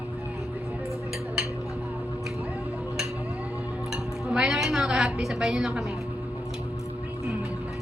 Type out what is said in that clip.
Kumain na kayo mga ka-happy, sabay niyo na kami.